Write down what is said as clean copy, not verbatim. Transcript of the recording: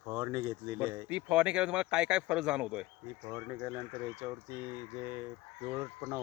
फवारणी घेतलेली आहे. ती फवारणी केल्यावर तुम्हाला काय काय फरक जाणवतोय? ही फवारणी केल्यानंतर याच्यावरती जे पिवळटपणा.